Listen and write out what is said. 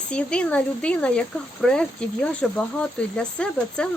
Єдина людина, яка в проєкті в'яже багато і для себе, це.